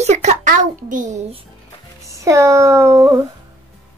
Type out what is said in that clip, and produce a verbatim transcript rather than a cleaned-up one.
To cut out these. So.